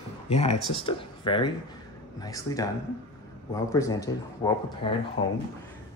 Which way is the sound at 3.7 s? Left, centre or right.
Centre.